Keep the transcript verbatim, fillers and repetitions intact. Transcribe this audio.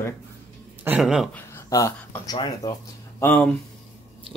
I don't know. Uh, I'm trying it though. Um.